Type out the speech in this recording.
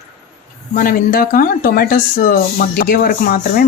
మనం ఇందాక టొమాటోస్ మగ్గే వరకు మాత్రమే.